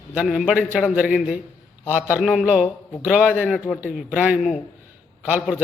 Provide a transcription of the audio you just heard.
దాన్ని వెంబడించడం జరిగింది. ఆ తరుణంలో ఉగ్రవాది అయినటువంటి ఇబ్రాహీము కాల్పులు.